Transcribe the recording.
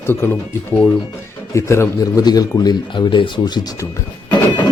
വസ്തുക്കളും ഇപ്പോഴും ഇത്തരം നിർമ്മിതികൾക്കുള്ളിൽ അവിടെ സൂക്ഷിച്ചിട്ടുണ്ട്.